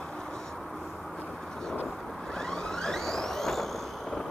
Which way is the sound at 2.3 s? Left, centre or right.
Centre.